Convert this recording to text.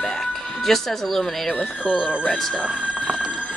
Back. It just says Illuminator with cool little red stuff.